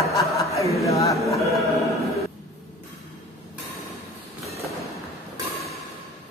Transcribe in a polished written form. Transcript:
Gitu.